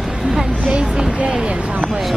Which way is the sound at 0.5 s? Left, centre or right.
Right.